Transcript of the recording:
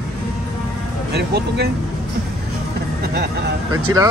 ¿Eres foto qué? Está enchilada.